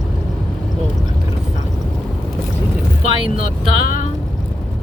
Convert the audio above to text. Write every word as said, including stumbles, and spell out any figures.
О, яка краса. Файнота.